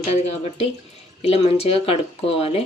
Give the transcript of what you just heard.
ఉంటుంది కాబట్టి ఇలా మంచిగా కడుక్కోవాలి.